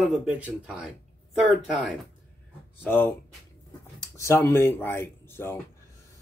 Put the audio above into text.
Of a bitch in time. Third time. So, something ain't right. So,